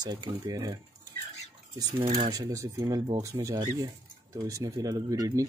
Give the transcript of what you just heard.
Second pair है, इसमें माशाल्लाह से फीमेल बॉक्स में जा रही है, तो इसने फ़िलहाल अभी ब्रीड नहीं।